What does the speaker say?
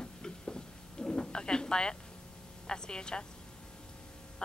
Okay, fly it. SVHS.